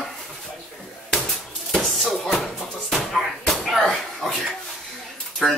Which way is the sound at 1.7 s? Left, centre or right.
Centre.